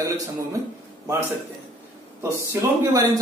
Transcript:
अलग समूह में बांट सकते हैं। तो सिलोम के बारे में।